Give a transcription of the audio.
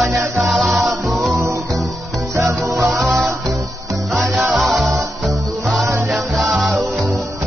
Salahmu, semua hanyalah Tuhan yang tahu.